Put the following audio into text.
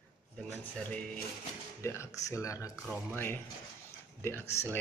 Dengan seri The Accelera Chroma ya. The